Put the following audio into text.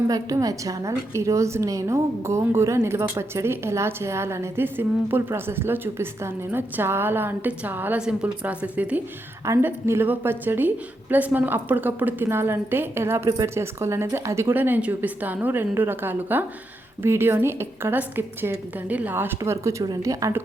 Back to my channel. ఈరోజు నేను గోంగూర నిల్వ పచ్చడి ఎలా చేయాలనేది సింపుల్ ప్రాసెస్లో చూపిస్తాను నేను. చాలా అంటే చాలా సింపుల్ ప్రాసెస్ ఇది. అండ్ నిల్వ పచ్చడి ప్లస్ మనం అప్పటికప్పుడు తినాలంటే ఎలా ప్రిపేర్ చేసుకోవాలనేది అది కూడా నేను చూపిస్తాను రెండు రకాలుగా. వీడియోని ఎక్కడ స్కిప్ చేయొద్దండి, లాస్ట్ వరకు చూడండి. అండ్.